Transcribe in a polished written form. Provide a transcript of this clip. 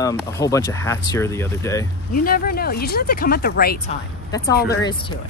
A whole bunch of hats here the other day. You never know. You just have to come at the right time. That's all there is to it.